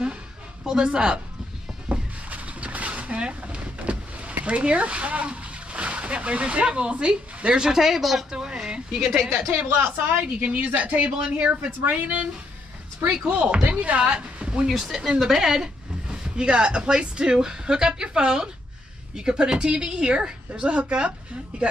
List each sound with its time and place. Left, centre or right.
0.9 s speech: right
1.9 s a sound: right
3.2 s a sound: right
3.8 s vehicle: right
4.5 s speech: right
7.6 s a woman's voice: centre
8.0 s speech: centre
8.3 s a sound: right
9.6 s speech: right
11.1 s a woman's voice: right
11.8 s speech: right
13.3 s speech: right
14.8 s a woman's voice: centre
16.1 s a woman's voice: right